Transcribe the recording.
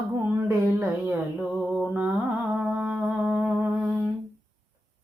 గుండెలయలోనా.